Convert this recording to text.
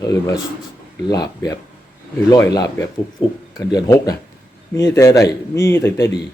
เขาเอิ้นว่าลาภแบบลอยๆ ลาภแบบฟลุกๆ คันเดือน 6 นะ มีแต่ได้ มีแต่ดี